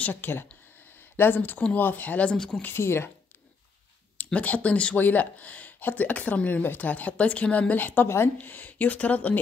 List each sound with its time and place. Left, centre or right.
0.1 s speech: left
2.3 s speech: centre
2.7 s speech: left
4.2 s speech: left